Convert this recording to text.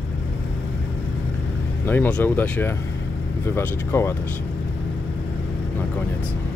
No i może uda się wyważyć koła też na koniec.